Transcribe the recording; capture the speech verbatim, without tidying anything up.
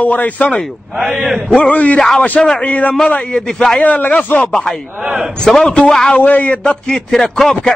Waraysanayo wuxuu yidhi cabashada ciidamada iyo difaacyada laga soo baxay sababtu waxaa weeye dadkii tirakoobka.